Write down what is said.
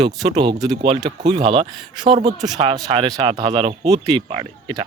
হোক ছোটো হোক, যদি কোয়ালিটিটা খুবই ভালো হয় সর্বোচ্চ 7,500 হতে পারে এটা।